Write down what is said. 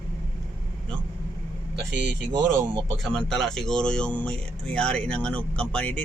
No? Kasi siguro mapagsamantala siguro yung may-ari ng ano company dito.